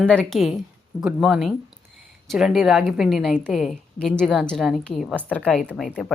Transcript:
అందరికీ good morning. చూడండి, రాగి పిండిని అయితే గింజగాంచడానికి వస్త్రకాగితం అయితే.